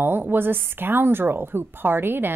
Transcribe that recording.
Was a scoundrel who partied.